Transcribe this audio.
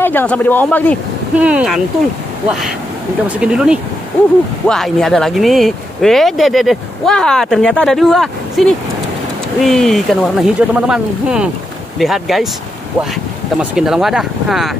Jangan sampai dibawa ombak nih. Ngantul. Wah, kita masukin dulu nih. Wah, ini ada lagi nih. Wede. Wah, ternyata ada dua. Sini. Wih, ikan warna hijau teman-teman. Lihat guys. Wah, kita masukin dalam wadah. Hah.